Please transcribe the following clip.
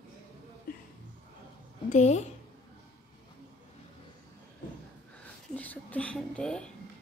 दे, देख सकते हैं दे।